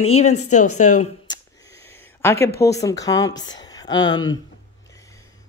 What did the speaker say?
And even still, so I could pull some comps.